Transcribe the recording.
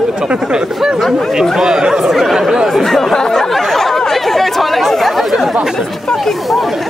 The top of the head. We can go to our next. Fucking fun.